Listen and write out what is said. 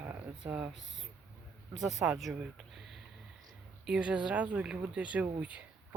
Засаджують. І вже зразу люди живуть.